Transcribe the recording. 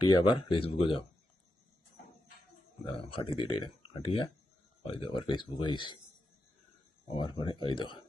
আবার ফেসবুকে যাও, কাটি দিয়ে ডাইরেক্ট কাটিয়া ওই আবার ফেসবুকে আইসি। আবার পরে ওই দেখো।